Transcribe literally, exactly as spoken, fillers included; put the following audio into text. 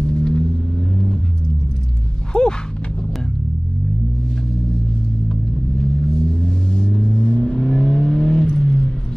Whew.